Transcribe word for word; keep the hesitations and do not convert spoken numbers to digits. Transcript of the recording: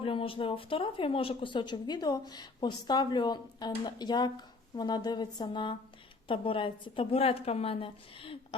Можливо, фотографію, може, кусочок відео поставлю, як вона дивиться на табуретці. Табуретка в мене.